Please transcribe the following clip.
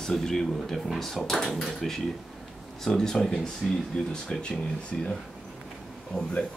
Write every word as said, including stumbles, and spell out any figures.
Surgery will definitely solve the problem, especially. So this one you can see is due to scratching, you can see, uh, all black.